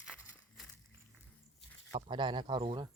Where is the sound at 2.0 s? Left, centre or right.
Right.